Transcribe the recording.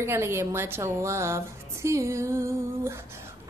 We're gonna get much love too.